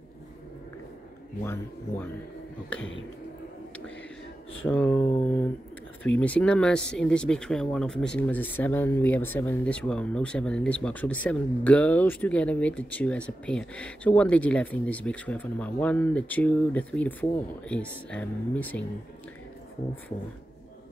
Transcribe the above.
1, 1. Okay. So three missing numbers in this big square. One of the missing numbers is 7. We have a 7 in this row, no 7 in this box. So the 7 goes together with the 2 as a pair. So one digit left in this big square for number 1, the 2, the 3, the 4 is missing. 4, 4.